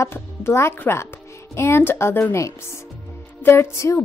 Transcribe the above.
Black crab, and other names. There are two